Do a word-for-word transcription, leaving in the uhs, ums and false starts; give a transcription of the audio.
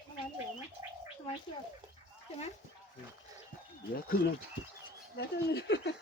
น้ำมันเหลือไหมน้ำมันเครื่องใช่ไหม เหลือครึ่งนึง เหลือครึ่งหนึ่ง